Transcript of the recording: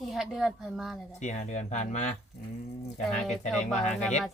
4-5 เดือนผ่านมาแล้วแหละ 4-5 เดือนผ่านมา ก็หาก็สะแดงว่าหากะเฮ็ด